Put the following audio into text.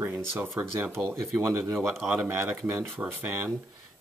So for example, if you wanted to know what automatic meant for a fan,